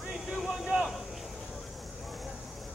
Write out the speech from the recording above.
3, 2, 1, go!